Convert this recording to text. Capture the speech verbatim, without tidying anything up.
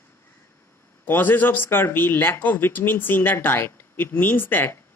Causes of scurvy: lack of vitamin C in the diet. It means that